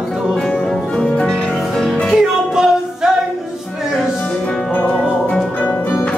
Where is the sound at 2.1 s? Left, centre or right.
Centre.